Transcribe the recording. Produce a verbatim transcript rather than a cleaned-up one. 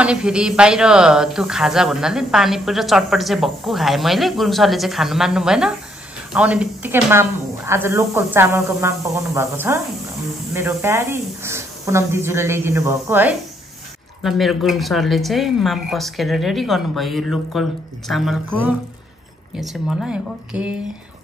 अनि फेरि बाहिर त्यो खाजा भन्नाले पानीपुरी र चटपटी चाहिँ भक्कु खाएँ मैले। गुरुङ सरले चाहिँ खानु मान्नु भएन। आउने बित्तिकै माम, आज लोकल चामलको माम पकाउनु भएको छ, मेरो प्यारी पुनम दिजूले ल्याइदिनु भएको है। ल मेरो गुरुङ सरले चाहिँ माम पस्केर रेडी गर्नुभयो यो लोकल चामलको। यो चाहिँ मलाई ओके।